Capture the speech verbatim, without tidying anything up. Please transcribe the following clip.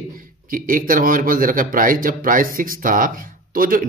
कि एक तरफ हमारे पास दे रखा है प्राइस, जब प्राइस सिक्स था तो जो।